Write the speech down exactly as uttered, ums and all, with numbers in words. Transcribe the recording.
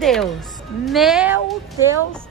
Deus, meu Deus.